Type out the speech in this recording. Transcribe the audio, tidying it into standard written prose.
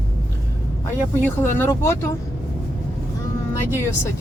А я поїхала на роботу. Надію, все.